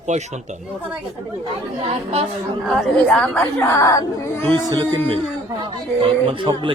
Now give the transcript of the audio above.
কয় সন্তান? দুই ছেলে তিন মেয়ে, মানে সবগুলো।